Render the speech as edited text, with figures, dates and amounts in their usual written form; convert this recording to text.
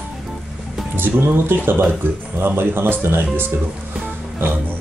自分の乗ってきたバイク、あんまり話してないんですけど、